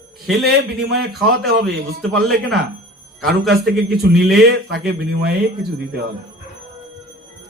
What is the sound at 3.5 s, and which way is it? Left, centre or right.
Speech, right.